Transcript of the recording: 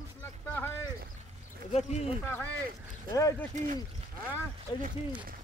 लगता है। এটা কি? এই দেখি। এই দেখি।